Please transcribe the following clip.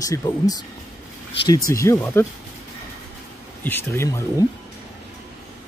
Steht bei uns, steht sie hier, wartet. Ich drehe mal um.